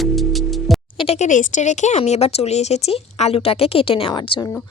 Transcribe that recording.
এটাকে রেস্টে রেখে আমি এবার চলে এসেছি আলুটাকে কেটে নেওয়ার জন্য।